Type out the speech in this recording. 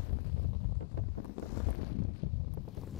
(no speech)